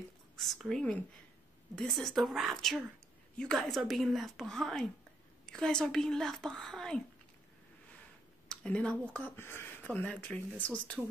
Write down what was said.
Screaming, this is the rapture. You guys are being left behind. You guys are being left behind. And then I woke up from that dream. This was 2